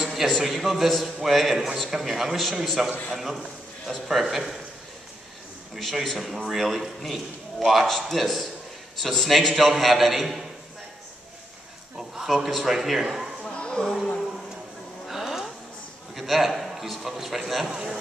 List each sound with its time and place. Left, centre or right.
0.1 s a man's voice: centre
5.8 s a man's voice: centre
12.0 s a man's voice: centre
13.4 s a sound: centre
15.0 s a sound: centre
16.2 s a man's voice: centre